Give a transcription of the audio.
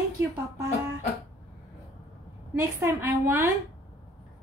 Thank you, Papa. Next time I want.